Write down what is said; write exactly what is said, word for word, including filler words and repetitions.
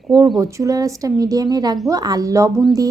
করব। চুলা রাসটা মিডিয়ামে রাখবো আর লবণ দিয়ে।